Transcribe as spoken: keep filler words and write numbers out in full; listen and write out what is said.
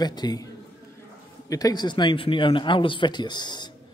Vettii. It takes its name from the owner Aulus Vettius.